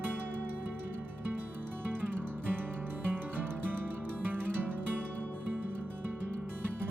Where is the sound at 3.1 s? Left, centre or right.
Right.